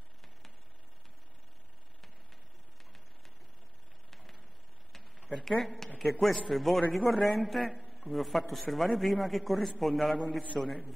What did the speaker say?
Perché? Perché questo è il valore di corrente, come ho fatto osservare prima, che corrisponde alla condizione.